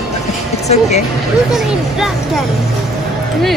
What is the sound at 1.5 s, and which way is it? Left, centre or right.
Speech, centre.